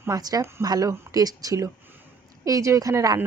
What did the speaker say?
মাছটা ভালো টেস্ট ছিল। এই যে এখানে রান্না।